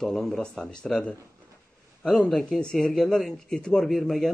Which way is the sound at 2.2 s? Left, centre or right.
Centre.